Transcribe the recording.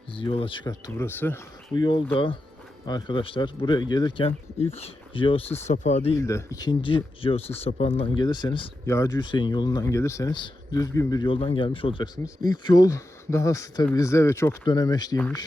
Bizi yola çıkarttı burası. Bu yolda arkadaşlar buraya gelirken ilk Jeosis sapağı değil de ikinci Jeosis sapağından gelirseniz, Yağcı Hüseyin yolundan gelirseniz düzgün bir yoldan gelmiş olacaksınız. İlk yol daha stabilize ve çok dönemeçliymiş.